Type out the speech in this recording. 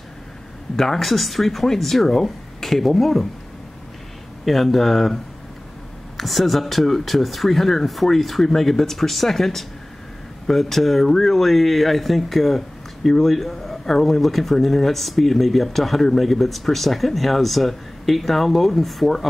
DOCSIS 3.0 cable modem. And it says up to 343 megabits per second, but really I think you really are only looking for an internet speed of maybe up to 100 megabits per second. It has 8 download and 4